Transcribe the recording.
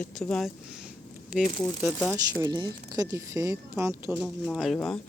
Var. Ve burada da şöyle kadife pantolonlar var.